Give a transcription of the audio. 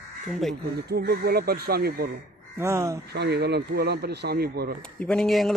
தும்பை. இந்த தும்பை பூவெல்லாம் பறித்து சாமியை போடுறோம். சாமி இதெல்லாம் பூவெல்லாம் பறித்து சாமியை போடுறோம். இப்போ நீங்கள் எங்களுக்கு.